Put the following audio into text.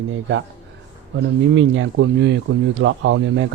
နဲ့ကဘောနော်မိမိဉာဏ်ကိုမျိုးရင်ကိုမျိုးတော့အောင်မြင်မဲ့။